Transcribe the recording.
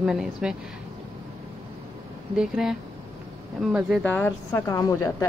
मैंने इसमें देख रहे हैं, मज़ेदार सा काम हो जाता है।